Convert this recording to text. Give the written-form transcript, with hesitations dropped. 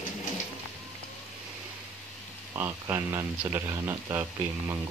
Makanan sederhana tapi.